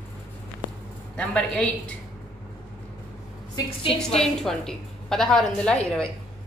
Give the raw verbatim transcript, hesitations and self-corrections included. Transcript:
Number eight, sixteen. Sixteen twenty, పదహారు వందల ఇరవై.